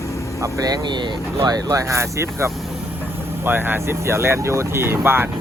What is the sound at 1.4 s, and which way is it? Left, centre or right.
Speech, right.